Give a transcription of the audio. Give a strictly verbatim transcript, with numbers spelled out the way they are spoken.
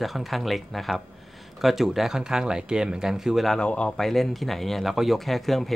จะค่อนข้างเล็กนะครับ ก็จุได้ค่อนข้างหลายเกมเหมือนกัน คือเวลาเราเอาไปเล่นที่ไหนเนี่ยเราก็ยกแค่เครื่อง